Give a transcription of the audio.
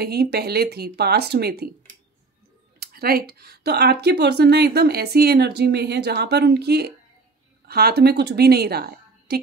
कहीं पहले थी, पास्ट में थी, राइट। तो आपके पर्सन ना एकदम ऐसी एनर्जी में है जहां पर उनकी हाथ में कुछ भी नहीं रहा है, ठीक।